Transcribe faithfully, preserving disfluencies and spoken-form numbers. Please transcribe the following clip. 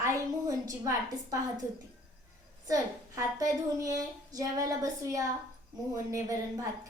आई मोहनची वाटच पाहत होती. चल, हातपाय धुवून ये, जेवायला बसूया. मोहनने वरण भात.